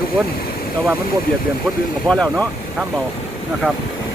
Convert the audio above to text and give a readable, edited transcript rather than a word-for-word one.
ทุกคน แต่ว่ามันบ่เบียดเบียนคนอื่นก็พอแล้วเนาะทำเอานะครับ